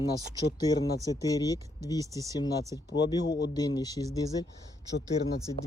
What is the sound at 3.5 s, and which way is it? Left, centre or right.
Speech, centre.